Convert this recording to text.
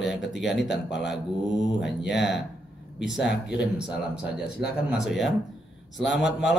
Yang ketiga ini tanpa lagu, hanya bisa kirim salam saja. Silakan masuk ya. Selamat malam.